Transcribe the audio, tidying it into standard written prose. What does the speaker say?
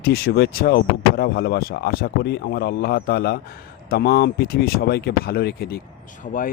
শুভেচ্ছা ও বুক ভরা ভালোবাসা। আশা করি আমার আল্লাহ তাআলা তামাম পৃথিবী সবাইকে ভালো রেখে দিক। সবাই।